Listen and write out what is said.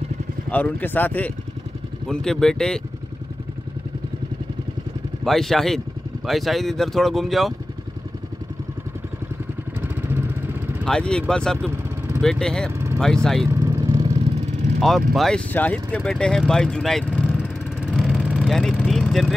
और उनके साथ है उनके बेटे भाई शाहिद। भाई शाहिद इधर थोड़ा घूम जाओ। हाजी इकबाल साहब के बेटे हैं भाई शाहिद और भाई शाहिद के बेटे हैं भाई जुनैद, यानी तीन जनरेशन।